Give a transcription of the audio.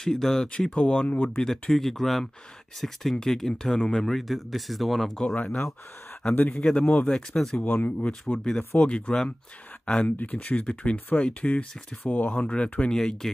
The cheaper one would be the 2 gig RAM, 16 gig internal memory. This is the one I've got right now. And then you can get the more of the expensive one, which would be the 4 gig RAM, and you can choose between 32, 64, 128 gig.